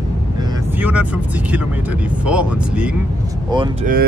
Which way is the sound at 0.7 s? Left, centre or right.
Centre.